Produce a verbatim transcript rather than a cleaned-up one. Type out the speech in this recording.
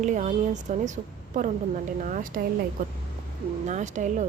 Only ఆనియన్స్తోని super ఉంటుందండి. నా స్టైల్లో నా స్టైల్లో.